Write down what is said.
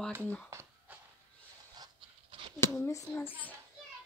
Wir müssen was.